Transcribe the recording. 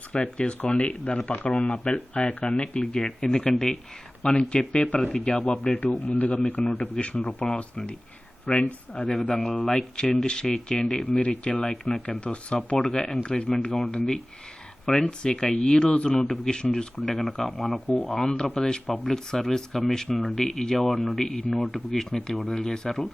Subscribe చేసుకోండి. దాని పక్కన ఉన్న బెల్ ఐకాన్ని క్లిక్ చేయండి. ఎందుకంటే మనం చెప్పే ప్రతి జాబ్ అప్డేటు ముందుగా మీకు నోటిఫికేషన్ రూపంలో వస్తుంది. ఫ్రెండ్స్, అదేవిధంగా లైక్ చేయండి, షేర్ చేయండి. మీరు ఇచ్చే లైక్ నాకు ఎంతో సపోర్ట్గా, ఎంకరేజ్మెంట్గా ఉంటుంది. ఫ్రెండ్స్, ఇక ఈరోజు నోటిఫికేషన్ చూసుకుంటే కనుక మనకు ఆంధ్రప్రదేశ్ public service commission నుండి, విజయవాడ నుండి ఈ నోటిఫికేషన్ అయితే విడుదల చేశారు.